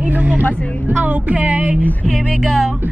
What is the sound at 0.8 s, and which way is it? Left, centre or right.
Speech, right.